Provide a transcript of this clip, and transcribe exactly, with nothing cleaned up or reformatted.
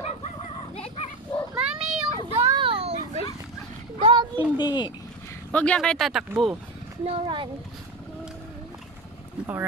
Mami, yung dog! Dog. Hindi. Huwag lang kayo tatakbo. No run. No.